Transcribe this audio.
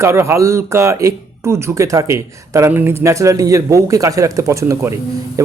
কারোর হালকা একটু ঝুঁকে থাকে, তারা ন্যাচারালি নিজের বউকে কাছে রাখতে পছন্দ করে।